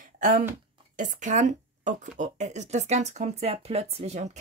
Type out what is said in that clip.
Es kann, das Ganze kommt sehr plötzlich und